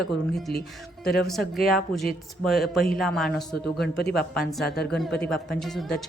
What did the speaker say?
करून घेतली. तर सगळ्या पूजेत पहिला मान असतो तो गणपती बाप्पांचा. तर गणपती बाप्पांची सुद्धा.